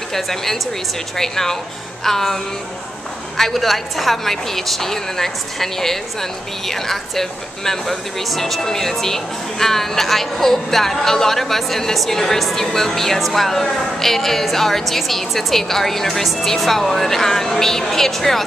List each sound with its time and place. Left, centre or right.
0.1 s speech: centre